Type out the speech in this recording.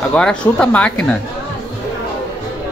Agora chuta a máquina.